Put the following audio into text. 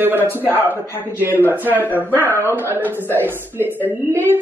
When I took it out of the packaging and I turned around, I noticed that it split a little.